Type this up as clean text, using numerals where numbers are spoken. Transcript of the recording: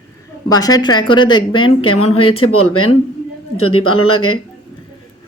বাসায় ট্রাই করে দেখবেন কেমন হয়েছে বলবেন যদি ভালো লাগে।